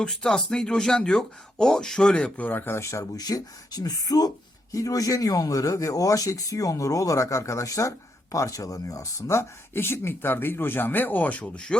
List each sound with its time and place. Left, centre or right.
0.0 s speech: centre
2.4 s speech: left
2.7 s speech: left
4.7 s speech: left; by 11.8 s centre